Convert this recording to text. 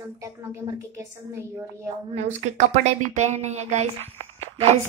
हम techno gamer के castle में ही, और ये हमने उसके कपड़े भी पहने हैं गाइस। गाइस।